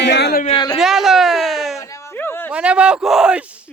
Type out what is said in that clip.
मिळालं, मिळालं. म्हणे भाऊ खुश.